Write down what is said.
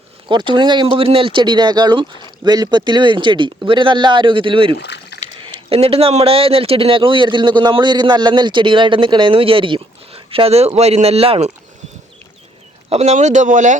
കുറച്ചും കൂടി കഴിയുമ്പോൾ ഇവർ നെൽച്ചെടീനേക്കാളും വലിപ്പത്തിൽ വരും ചെടി. ഇവർ നല്ല ആരോഗ്യത്തിൽ വരും. എന്നിട്ട് നമ്മുടെ നെൽച്ചെടീനേക്കാളും ഉയരത്തിൽ നിൽക്കും. നമ്മൾ വിചാരിക്കും നല്ല നെൽച്ചെടികളായിട്ട് നിൽക്കണേന്ന് വിചാരിക്കും. പക്ഷെ അത് വരുന്നെല്ലാണ്. അപ്പോൾ നമ്മൾ ഇതേപോലെ